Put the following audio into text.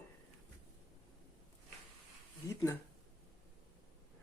Видно?